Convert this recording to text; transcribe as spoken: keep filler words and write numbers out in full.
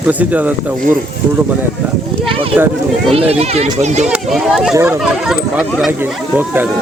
ಪ್ರಸಿದ್ಧಿಯಾದಂಥ ಊರು ಕುರುಡುಮಲೆ ಅಂತ. ಭಕ್ತಾದಿಗಳು ಒಳ್ಳೆಯ ರೀತಿಯಲ್ಲಿ ಬಂದು ದೇವರ ಭಕ್ತರ ಪಾತ್ರರಾಗಿ ಹೋಗ್ತಾ ಇದ್ದಾರೆ.